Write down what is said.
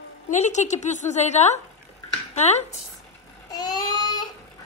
Neli kek yapıyorsun Zehra? Ha?